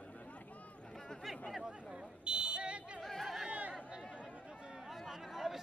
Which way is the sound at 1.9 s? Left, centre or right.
Right.